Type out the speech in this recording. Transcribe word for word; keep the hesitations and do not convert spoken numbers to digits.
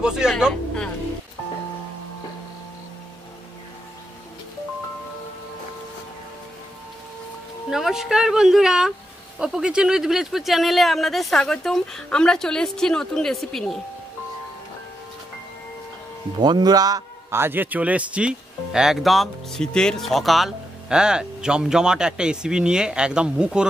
বসি একদম। নমস্কার বন্ধুরা, Apu kitchen with village food চ্যানেলে আপনাদের স্বাগতম। আমরা চলে এসেছি নতুন রেসিপি নিয়ে। বন্ধুরা, আজকে চলে এসেছি একদম শীতের সকাল, হ্যাঁ, জমজমাট একটা রেসিপি নিয়ে, একদম মুখর।